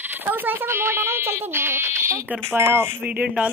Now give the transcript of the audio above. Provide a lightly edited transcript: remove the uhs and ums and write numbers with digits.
तो उस वजह से वो मोड है ना, चलते नहीं है वो। नहीं कर पाया वीडियो डाल।